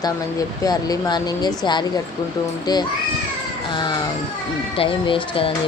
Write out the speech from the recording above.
అని చెప్పి అర్లీ మార్నింగే శారీ కట్టుకుంటూ ఉంటే టైం వేస్ట్ కదని.